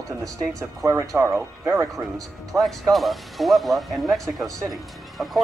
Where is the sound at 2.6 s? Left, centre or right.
Centre.